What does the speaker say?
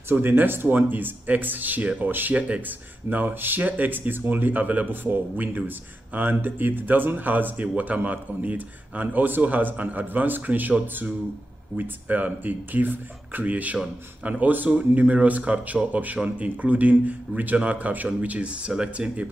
So the next one is XShare or ShareX. Now, ShareX is only available for Windows and it doesn't has a watermark on it, and also has an advanced screenshot tool with a GIF creation, and also numerous capture option, including regional caption, which is selecting a